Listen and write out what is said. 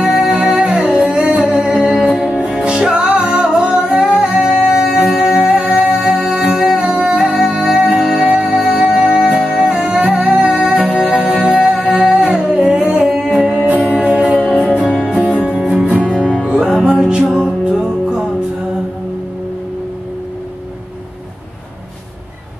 শহরে। আমার যত কথা।